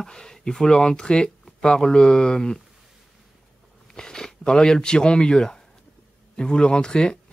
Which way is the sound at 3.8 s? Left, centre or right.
Centre.